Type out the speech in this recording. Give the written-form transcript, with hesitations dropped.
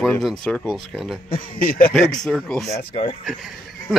Swims in circles, kind of. Yeah. Big circles. NASCAR.